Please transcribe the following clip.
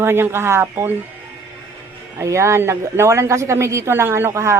Niyang kahapon. Ayan, nawalan kasi kami dito ng ano kahapon.